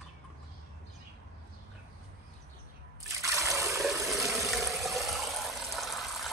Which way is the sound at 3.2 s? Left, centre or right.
Centre.